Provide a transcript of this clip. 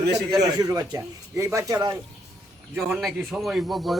শিশু বাচ্চা, এই বাচ্চারা যখন নাকি সময়।